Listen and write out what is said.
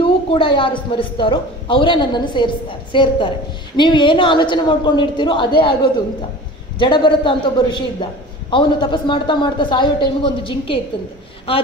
ಕೂಡ ಯಾರು ಸ್ಮರಿಸ್ತಾರೋ ಅವರೇ ನನ್ನನ್ನು ಸೇರ್ತಾರೆ. ನೀವು ಏನೋ ಆಲೋಚನೆ ಮಾಡ್ಕೊಂಡಿರ್ತೀರೋ ಅದೇ ಆಗೋದು ಅಂತ. ಜಡಭರತ ಅಂತ ಒಬ್ಬ ಋಷಿ ಇದ್ದ. ಅವನು ತಪಸ್ ಮಾಡ್ತಾ ಮಾಡ್ತಾ ಸಾಯೋ ಟೈಮಿಗೆ ಒಂದು ಜಿಂಕೆ ಇತ್ತಂತೆ. ಆ